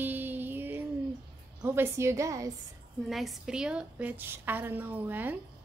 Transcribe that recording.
Hope I see you guys in the next video, which I don't know when.